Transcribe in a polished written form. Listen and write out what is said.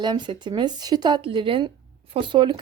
Kalem setimiz. Staedtler'in fosforlu.